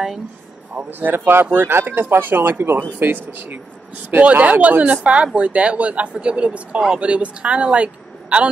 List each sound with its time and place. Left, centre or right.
0.8 s speech: right
2.6 s speech: right
3.0 s a man's voice: right